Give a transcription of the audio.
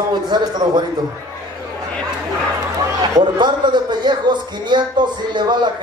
A bautizar esto, don Juanito. Por parte de Pellejos, 500 y le va la.